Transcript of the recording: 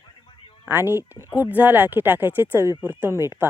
आणि कूट झाला की टाकायचे चवीपुरतं मीठ. पहा.